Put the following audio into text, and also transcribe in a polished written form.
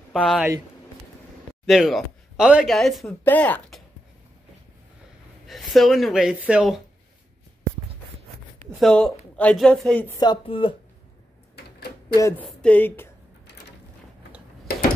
Bye. There we go. Alright guys, we're back. So anyway, so I just ate supper. We had steak.